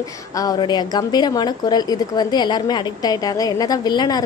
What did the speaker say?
அவருடைய கம்பீரமான குரல், இதுக்கு வந்து எல்லாருமே அடிக்ட் ஆயிட்டாங்க. என்னதான் வில்லனாக.